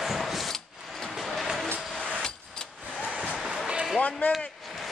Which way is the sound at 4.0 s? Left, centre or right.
Left.